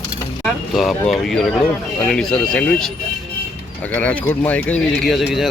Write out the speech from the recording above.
તો આપણો આવી ગયો રગડો અને એની સાથે સેન્ડવિચ. આખા રાજકોટમાં એક જ એવી જગ્યા છે કે જ્યાં.